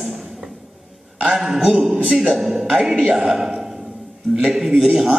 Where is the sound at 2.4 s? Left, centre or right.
Centre.